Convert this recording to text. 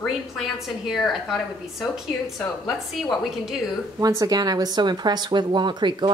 Green plants in here. I thought it would be so cute, so let's see what we can do. Once again, I was so impressed with Walnut Creek.